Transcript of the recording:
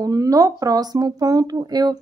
No próximo ponto, eu